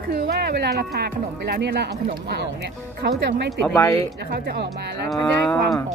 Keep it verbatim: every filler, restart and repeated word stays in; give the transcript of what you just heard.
คือว่าเวลาเราทาขนมไปแล้วเนี่ยเราเอาขนมมาออกเนี่ยเขาจะไม่ติด เอาใบ ในนี้แล้วเขาจะออกมาแล้วก็ได้ความหอม